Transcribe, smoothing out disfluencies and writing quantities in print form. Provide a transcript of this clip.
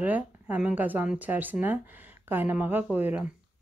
Həmin qazanın içərisinə qaynamağa qoyuram.